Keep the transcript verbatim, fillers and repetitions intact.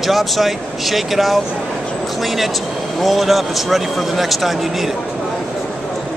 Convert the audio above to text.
Job site, shake it out, clean it, roll it up. It's ready for the next time you need it.